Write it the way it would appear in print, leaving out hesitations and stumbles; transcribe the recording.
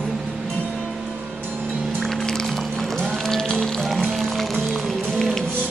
Ride the highway west.